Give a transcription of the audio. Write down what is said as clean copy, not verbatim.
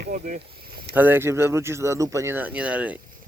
Wody. Tadek, jak się przewrócisz, to na dupę, nie na ryj.